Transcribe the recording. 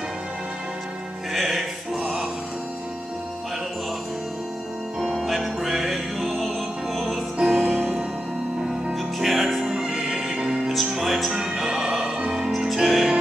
Hey, Father, I love you. I pray you'll pull through. You cared for me. It's my turn now to take.